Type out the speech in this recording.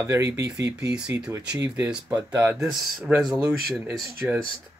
very beefy PC to achieve this, but this resolution is just